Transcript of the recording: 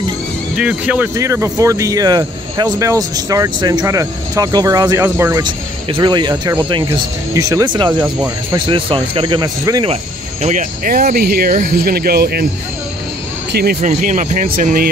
Do Killer Theater before the Hell's Bells starts and try to talk over Ozzy Osbourne, which is really a terrible thing because you should listen to Ozzy Osbourne, especially this song. It's got a good message. But anyway, and we got Abby here who's going to go and keep me from peeing my pants in the